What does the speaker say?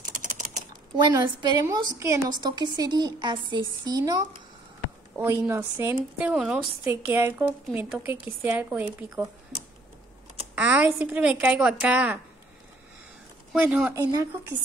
Bueno, esperemos que nos toque ser asesino o inocente o no sé, que algo me toque que sea algo épico. Ay, siempre me caigo acá. Bueno, en algo que